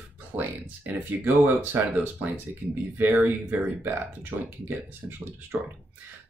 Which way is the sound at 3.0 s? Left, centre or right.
Right.